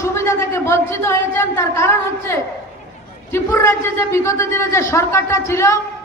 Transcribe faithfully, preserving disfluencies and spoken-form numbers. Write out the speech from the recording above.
সুবিধা থেকে বঞ্চিত হয়েছেন। তার কারণ হচ্ছে ত্রিপুরা রাজ্যে যে বিগত দিনে যে সরকারটা ছিল।